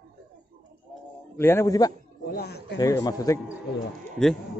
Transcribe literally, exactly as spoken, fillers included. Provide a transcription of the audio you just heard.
Liyane pundi, Pak? Eh, maksudnya nggih.